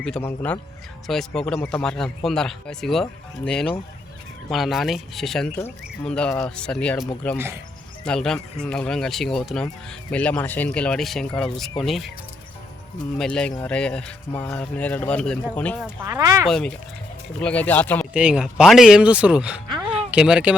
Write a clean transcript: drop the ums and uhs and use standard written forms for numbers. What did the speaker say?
చూపిస్తాం అనుకున్నాం. So guys పోకుండా మొత్తం మాట్లాడదాం పోందారా. గైస్ ఇగో నేను, మన నాని, శశాంత్, ముందర సన్నీ ఆడు, ముగ్గురం నలుగురం కలిసి ఇంకా పోతున్నాం. మెల్ల మన షేన్కి వెళ్ళబడి షేన్ కాడ చూసుకొని మెల్ల ఇంకా మా నేరడు వాళ్ళు తెంపుకొని పోదాం. ఇక కొడుకులకైతే ఆత్రం అయితే ఇంకా పాండి ఏం చూస్తురు? కెమెరా.